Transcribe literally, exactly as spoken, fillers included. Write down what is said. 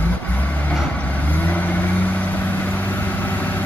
(no speech)